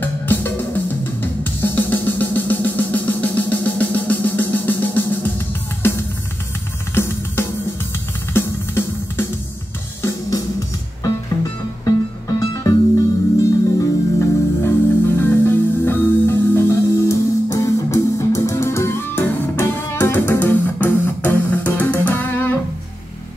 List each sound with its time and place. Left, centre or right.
0.0 s music: left
8.3 s music: left
11.8 s music: left